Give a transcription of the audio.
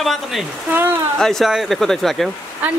बात नहीं। हां ऐसा देखो तो छोरा के।